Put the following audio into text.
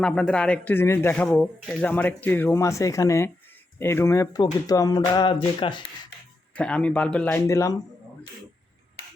আপনাদের আর একটি জিনিস দেখাবো। এই যে আমার একটি রুম আছে এখানে, এই রুমে প্রকৃত আমরা যে কাজ, আমি বাল্বের লাইন দিলাম।